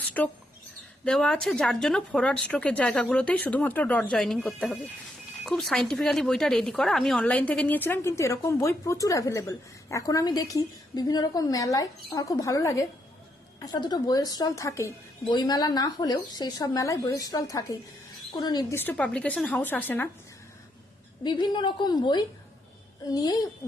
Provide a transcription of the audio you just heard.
Stroke দেওয়া আছে, যার জন্য ফরওয়ার্ড স্ট্রোকের জায়গাগুলোতেই শুধুমাত্র ডট জয়েনিং করতে হবে। খুব সাইন্টিফিক্যালি বইটা রেডি করা। আমি অনলাইন থেকে নিয়েছিলাম, কিন্তু এরকম বই প্রচুর অ্যাভেলেবল। এখন আমি দেখি বিভিন্ন রকম মেলায়, আমার খুব ভালো লাগে, একটা দুটো বইয়ের স্টল থাকেই। বই মেলা না হলেও সেই সব মেলায় বইয়ের স্টল থাকেই। কোনো নির্দিষ্ট পাবলিকেশন হাউস আসে না, বিভিন্ন রকম বই নিয়েই।